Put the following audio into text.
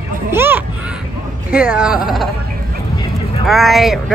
Yeah. Yeah. All right.